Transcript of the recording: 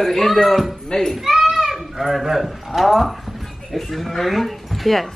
The end of May. All right, bet. This is me. Yes.